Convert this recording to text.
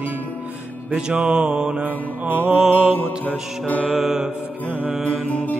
به جانم آتش افکندی.